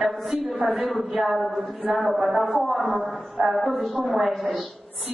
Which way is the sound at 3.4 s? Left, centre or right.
Right.